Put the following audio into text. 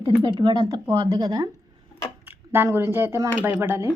పెట్టిన పెట్టుబడి అంతా పోద్ది కదా, దాని గురించి అయితే మనం భయపడాలి.